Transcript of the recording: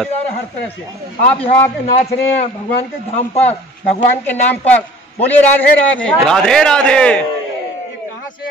हर तरह से आप यहाँ आके नाच रहे हैं भगवान के धाम पर, भगवान के नाम पर। बोलिए राधे राधे। राधे राधे। ये कहाँ से?